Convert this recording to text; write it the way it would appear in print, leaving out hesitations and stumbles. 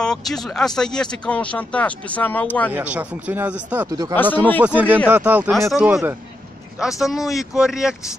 Accizului, asta este ca un șantaj pe seama oamenilor. Așa funcționează statul. Deocamdată nu a fost inventată altă metodă. Asta nu e corect.